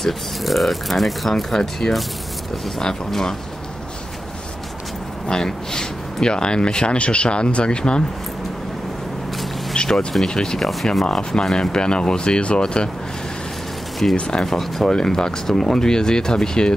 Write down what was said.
Jetzt keine Krankheit hier. Das ist einfach nur ein mechanischer Schaden, sag ich mal. Stolz bin ich richtig auf hier mal auf meine Berner Rosé-Sorte. Die ist einfach toll im Wachstum. Und wie ihr seht, habe ich hier